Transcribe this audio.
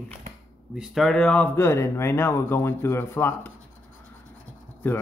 We started off good, and right now we're going through a flop. Through